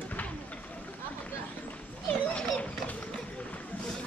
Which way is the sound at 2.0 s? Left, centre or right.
Left.